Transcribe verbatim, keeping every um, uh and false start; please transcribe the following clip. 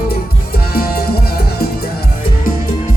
ตามใจ